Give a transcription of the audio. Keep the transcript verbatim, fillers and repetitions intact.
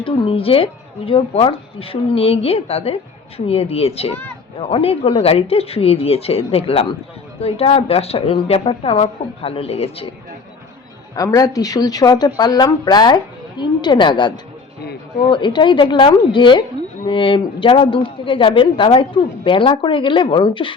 নিজে পুজোর পর ত্রিশূল নিয়ে গিয়ে তাদের ছুঁয়ে দিয়েছে, অনেকগুলো গাড়িতে ছুঁয়ে দিয়েছে দেখলাম। তো এটা ব্যাপারটা আমার খুব ভালো লেগেছে। আমরা ত্রিশূল ছোঁয়াতে পারলাম প্রায় তিনটে নাগাদ। তো এটাই দেখলাম যে যারা দূর থেকে যাবেন তারা একটু বেলা করে গেলে বরঞ্চ।